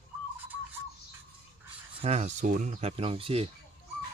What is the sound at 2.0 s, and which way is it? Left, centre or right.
Speech, right.